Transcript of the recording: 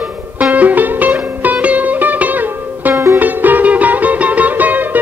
(no speech)